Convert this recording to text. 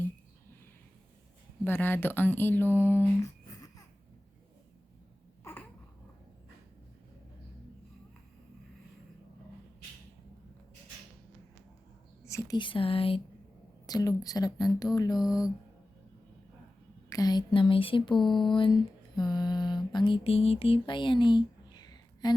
Barado ang ilong. City site. Tulog, sarap ng tulog. Kahit na may sipon. Pangiti-ngiti pa yan eh.